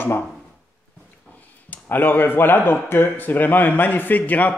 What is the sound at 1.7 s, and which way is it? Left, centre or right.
Speech, left.